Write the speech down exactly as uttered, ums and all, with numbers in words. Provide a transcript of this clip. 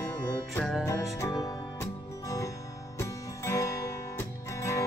Eurotrash girl.